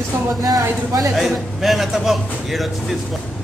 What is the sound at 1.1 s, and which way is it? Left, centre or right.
A man's voice, centre.